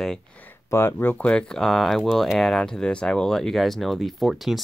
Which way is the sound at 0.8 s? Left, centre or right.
Left.